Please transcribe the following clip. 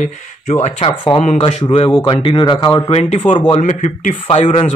जो अच्छा फॉर्म उनका शुरू है वो कंटिन्यू रखा और 24 बॉल में 55 रन।